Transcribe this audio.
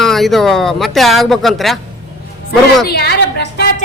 ಇದು ಮತ್ತೆ ಆಗ್ಬೇಕಂತ್ರ? ಅದು ಯಾರ ಭ್ರಷ್ಟಾಚಾರ.